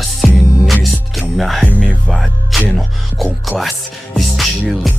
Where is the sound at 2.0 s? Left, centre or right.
Centre.